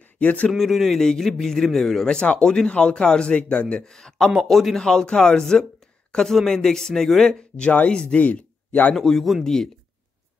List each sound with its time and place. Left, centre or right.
0.0 s a sound: left
0.5 s a man's voice: centre
4.4 s a man's voice: centre
4.8 s speech: centre
8.9 s a man's voice: centre